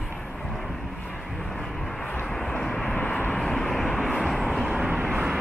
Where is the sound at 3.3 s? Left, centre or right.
Centre.